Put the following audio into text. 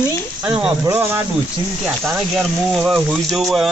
અને હોભળો, અમારા ડોશીને કહેતા ને ઘેર હું હવે હોઈ જવું.